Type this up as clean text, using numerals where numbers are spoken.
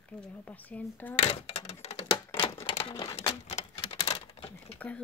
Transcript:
Druhého pacienta. Ukazuju.